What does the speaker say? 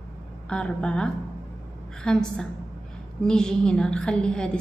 4، 5. نيجي هنا نخلي هذه.